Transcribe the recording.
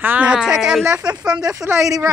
Now take a lesson from this lady right.